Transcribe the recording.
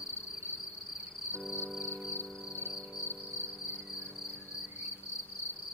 (no speech)